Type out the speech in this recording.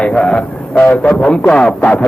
ครับ ก็ผมก็ปรารถ